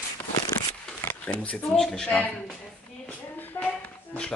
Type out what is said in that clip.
Ben muss jetzt nämlich gleich schlafen. Ben, es geht ins Bett.